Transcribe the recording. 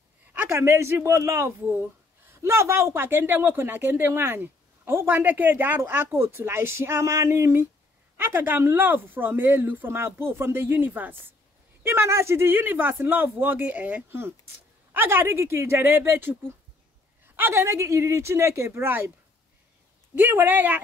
Aka m ezigbo love o. Love awụkwa ke ndị nwoke na ke ndị nwaanyị, ọwụkwa ndị ka eji arụ aka otula isi ama n'imi. Akaga m love from elu, from above, from the universe. Ịma na chi the universe love gị, ee, ọ ga-adị gị ka ijere ebe Chukwu. Ọ ga-eme gị iriri Chineke bribe gị were ya.